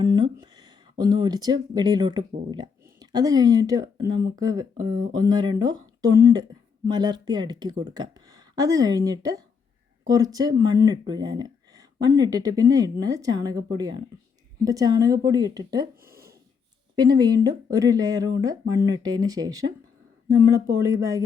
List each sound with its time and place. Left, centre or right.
0.0 s speech: centre
16.9 s speech: centre